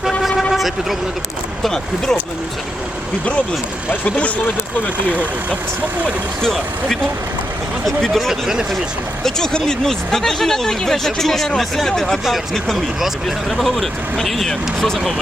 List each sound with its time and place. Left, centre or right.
0.2 s vehicle: centre
0.5 s speech: centre
1.6 s speech: centre
5.0 s speech: right
6.4 s speech: centre
8.3 s speech: centre
9.2 s speech: centre